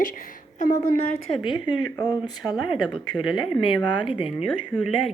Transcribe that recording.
Ama bunlar tabii hür olsalar da bu köleler mevali deniliyor. Hürler.